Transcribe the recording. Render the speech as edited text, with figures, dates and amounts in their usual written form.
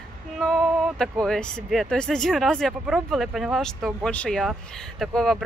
Но такое себе. То есть один раз я попробовала и поняла, что больше я такого брать.